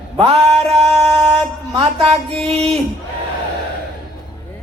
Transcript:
ભારત માતા કી.